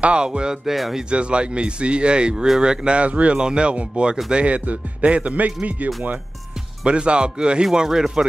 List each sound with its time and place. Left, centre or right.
0.0 s speech: right
0.7 s speech: centre
1.1 s speech: right
3.3 s speech: right
6.9 s speech: right